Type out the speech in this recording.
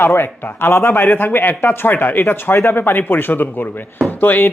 আরো একটা আলাদা বাইরে থাকবে একটা, ছয়টা। এটা 6 ধাপে পানি পরিশোধন করবে। তো।